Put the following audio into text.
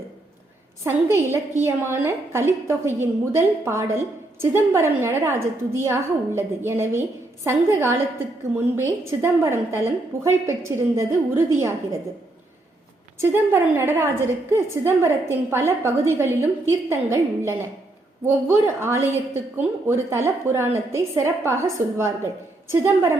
சங்க இலக்கியமான கலித்தொகையின் முதல் பாடல் சிதம்பரம் நடராஜ துதியாக உள்ளது. எனவே சங்க காலத்துக்கு முன்பே சிதம்பரம் தலம் புகழ் பெற்றிருந்தது உறுதியாகிறது. சிதம்பரம் நடராஜருக்கு சிதம்பரத்தின் பல பகுதிகளிலும் தீர்த்தங்கள் உள்ளன. ஒவ்வொரு ஆலயத்துக்கும் ஒரு தல புராணத்தை சிறப்பாக சொல்வார்கள். சிதம்பரம்.